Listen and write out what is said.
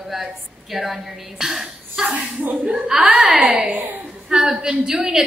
Get on your knees. I have been doing it.